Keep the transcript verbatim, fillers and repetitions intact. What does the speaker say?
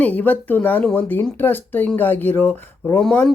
ಇವತ್ತು ನಾನು ಒಂದು ಇಂಟ್ರೆಸ್ಟಿಂಗ್ ಆಗಿರೋ ರೋಮಾಂಚ.